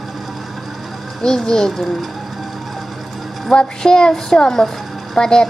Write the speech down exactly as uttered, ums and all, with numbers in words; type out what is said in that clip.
И едем. Вообще все мы под это.